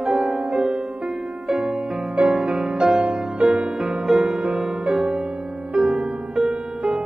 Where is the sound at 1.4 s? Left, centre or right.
Centre.